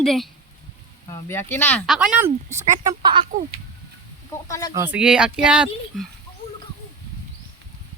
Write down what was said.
Hindi. Oh, biyaki na. Ako na, sakit ng paa ko. Ikaw talaga. Oh, sige, akyat. Dili, mahulog ako.